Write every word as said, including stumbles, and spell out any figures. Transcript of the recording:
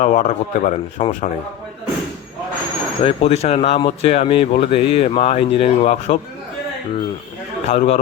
Order করতে পারেন, সমস্যা নেই। তো এই প্রতিষ্ঠানের নাম হচ্ছে, আমি বলে দিই, মা ইঞ্জিনিয়ারিং ওয়ার্কশপ, ঠাকুরগাঁও।